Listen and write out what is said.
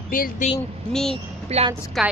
Building Me Plant Sky.